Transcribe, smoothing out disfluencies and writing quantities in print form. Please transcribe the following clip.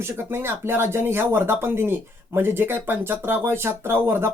शकत नाही आणि आपल्या राज्याने ह्या वर्धापन दिनी म्हणजे जे काही 75वा 76वा वर्धापन.